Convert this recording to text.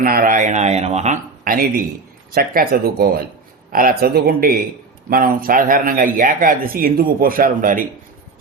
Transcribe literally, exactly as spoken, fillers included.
నారాయణాయ నమః అనేది చక్కగా చదువుకోవాలి. అలా చదువుకుంటే మనం సాధారణంగా ఏకాదశి ఎందుకు ఉపవాసాలు ఉండాలి?